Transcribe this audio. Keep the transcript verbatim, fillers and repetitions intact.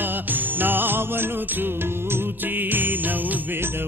నావను చూచి నవ్వెదవు.